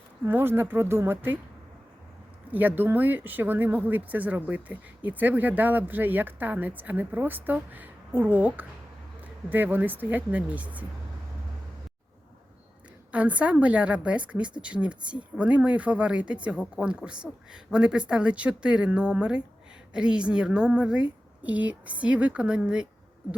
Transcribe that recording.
Можна продумати. Я думаю, що вони могли б це зробити. І це виглядало б вже як танець, а не просто урок, де вони стоять на місці. Ансамбль "Арабеск", місто Чернівці. Вони мої фаворити цього конкурсу. Вони представили чотири номери, різні номери, і всі виконані.